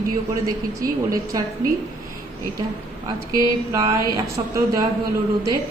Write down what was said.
Video করে দেখেছি ওলের চাটনি। এটা আজকে প্রায় এক সপ্তাহ দেওয়া হলো রোদে।